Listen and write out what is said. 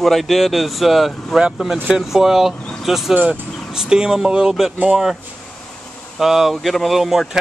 What I did is wrap them in tin foil just to steam them a little bit more. We'll get them a little more